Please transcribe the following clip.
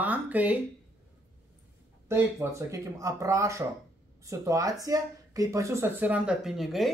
Bankai taip, vat, sakykim, aprašo situaciją, kai pas jūs atsiranda pinigai.